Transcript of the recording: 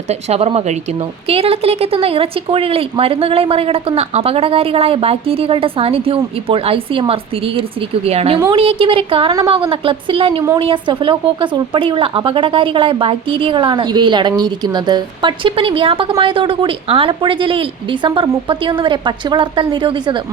ഷവർമ കഴിക്കുന്നു. കേരളത്തിലേക്ക് എത്തുന്ന ഇറച്ചിക്കോഴികളിൽ മരുന്നുകളെ മറികടക്കുന്ന അപകടകാരികളായ ബാക്ടീരിയകളുടെ സാന്നിധ്യവും ഇപ്പോൾ ICMR സ്ഥിരീകരിച്ചിരിക്കുകയാണ്. ന്യൂമോണിയയ്ക്ക് വരെ കാരണമാകുന്ന ക്ലെബ്സില്ല ന്യൂമോണിയ, സ്റ്റെഫലോകോക്കസ് ഉൾപ്പെടെയുള്ള അപകടകാരികളായ ബാക്ടീരിയകളാണ് ഇവയിൽ അടങ്ങിയിരിക്കുന്നത്. പക്ഷിപ്പനി വ്യാപകമായതോടുകൂടി ആലപ്പുഴ ജില്ലയിൽ ഡിസംബർ 31 വരെ പക്ഷി വളർത്തൽ നിരോധിച്ചത്.